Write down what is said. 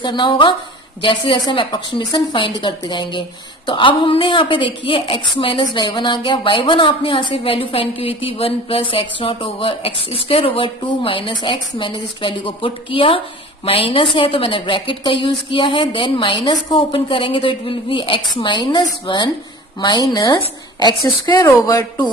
करना होगा जैसे जैसे हम अप्रोक्सीमेशन फाइंड करते जाएंगे। तो अब हमने यहाँ पे देखिए x minus y1 आ गया। y1 आपने यहाँ से वैल्यू फाइंड की हुई थी 1 plus x naught over x square over 2 minus x, मैंने इस वैल्यू को पुट किया, माइनस है तो मैंने ब्रैकेट का यूज किया है। Then minus को ओपन करेंगे तो it will be x minus 1 minus x square over 2।